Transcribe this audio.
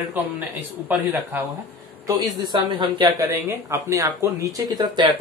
को हमने इस ऊपर ही रखा हुआ है, तो इस दिशा में हम क्या करेंगे, अपने आप को नीचे की तरफ तैरता।